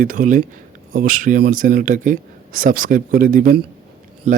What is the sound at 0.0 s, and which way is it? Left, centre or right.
Speech, right.